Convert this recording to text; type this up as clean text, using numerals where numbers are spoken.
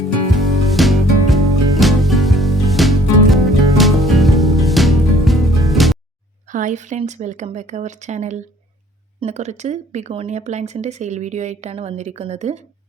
Hi friends, welcome back our channel. ഇന്ന് കുറച്ച് begonia പ്ലാന്റ്സിന്റെ sale video ആയിട്ടാണ് വന്നിരിക്കുന്നത്.